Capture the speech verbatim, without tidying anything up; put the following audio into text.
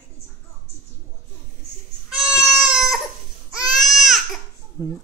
嗯。